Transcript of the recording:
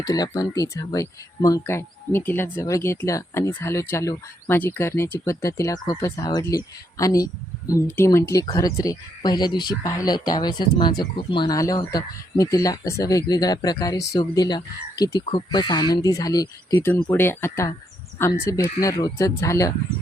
तुला पण तेच हवंय. मग काय, मी तिला जवळ घेतलं आणि झालो चालू. माझी करण्याची पद्धत तिला खूपच आवडली आणि ती म्हटली, खरंच रे, पहिल्या दिवशी पाहिलं त्यावेळेसच माझं खूप मन आलं होतं. मी तिला असं वेगवेगळ्या प्रकारे सुख दिलं की ती खूपच आनंदी झाली. तिथून पुढे आता आमचं भेटणं रोजचंच झालं.